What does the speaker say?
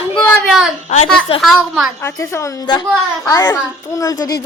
궁금하면 아, 됐어. 4억만. 아, 죄송합니다. 궁금하면 4억만. 아유, 돈을 드리도록.